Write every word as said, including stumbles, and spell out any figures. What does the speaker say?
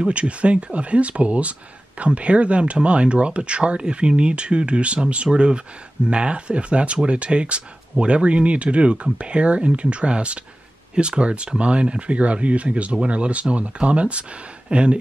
What you think of his pulls. Compare them to mine. Draw up a chart if you need to. Do some sort of math if that's what it takes. Whatever you need to do, compare and contrast his cards to mine and figure out who you think is the winner. Let us know in the comments. And